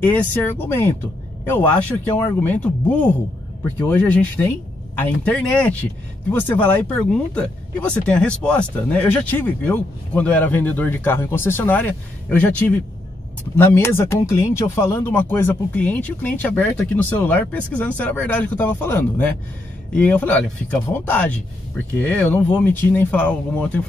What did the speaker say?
Esse argumento. Eu acho que é um argumento burro, porque hoje a gente tem a internet, que você vai lá e pergunta e você tem a resposta, né? Eu quando eu era vendedor de carro em concessionária, eu já tive na mesa com o cliente, eu falando uma coisa pro cliente e o cliente aberto aqui no celular pesquisando se era verdade o que eu estava falando, né? E eu falei: olha, fica à vontade, porque eu não vou omitir nem falar alguma outra